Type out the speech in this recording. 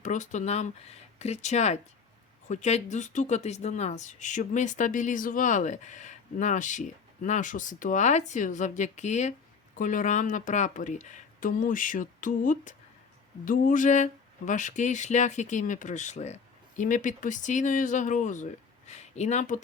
Просто нам кричать, хочуть достукатись до нас, щоб ми стабілізували нашу ситуацію завдяки кольорам на прапорі. Тому що тут дуже важкий шлях, який ми пройшли. І ми під постійною загрозою. І нам потрібно.